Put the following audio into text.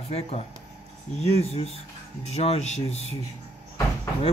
Avec Jesus, Jean Jésus.